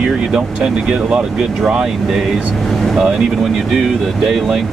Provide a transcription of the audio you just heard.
Year you don't tend to get a lot of good drying days, and even when you do, the day length